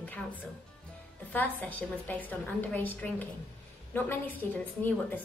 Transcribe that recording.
Council. The first session was based on underage drinking. Not many students knew what this